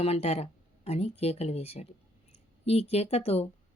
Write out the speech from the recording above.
అని కేకలు వేశాడు. ఈ కేకతో.